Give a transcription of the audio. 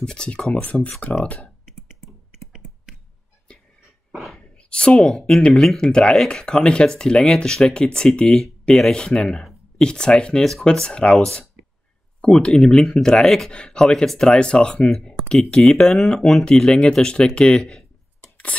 50,5 Grad. So, in dem linken Dreieck kann ich jetzt die Länge der Strecke CD berechnen. Ich zeichne es kurz raus. Gut, in dem linken Dreieck habe ich jetzt drei Sachen gegeben und die Länge der Strecke